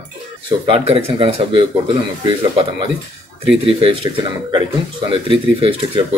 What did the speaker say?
So flat கரெக்ஷனுக்கான சப்வேவ் பொறுத்து நம்ம ப்ரீவியஸில் பார்த்த மாதிரி 335 ஸ்ட்ரக்சர் நமக்கு கிடைக்கும். ஸோ அந்த 335 ஸ்ட்ரக்சரை.